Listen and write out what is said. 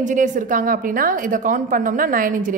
Engineers இருக்காங்க அப்படின்னா இதை கவுண்ட் பண்ணோம்னா 9 இன்ஜினியர்ஸ்.